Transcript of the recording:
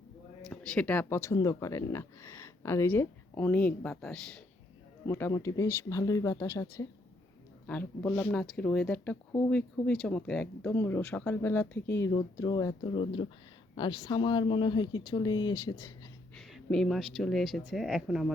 সেটা পছন্দ করেন না। আর এই যে অনেক বাতাস, মোটামুটি বেশ ভালোই বাতাস আছে। আর বললাম না আজকের ওয়েদারটা খুবই খুবই চমৎকার, একদম সকালবেলা থেকেই রৌদ্র, এত রৌদ্র। আর সামার মনে হয় কি চলেই এসেছে, মে মাস চলে এসেছে। এখন আমার।